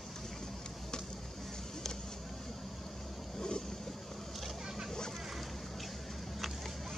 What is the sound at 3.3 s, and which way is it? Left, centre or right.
Boat, centre.